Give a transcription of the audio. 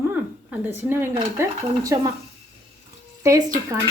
அந்த சின்ன வெங்காயத்தை கொஞ்சமாக டேஸ்ட்டுக்காண்டி.